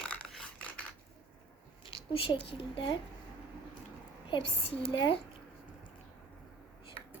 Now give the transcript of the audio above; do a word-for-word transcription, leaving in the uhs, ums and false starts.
Bu şekilde hepsiyle.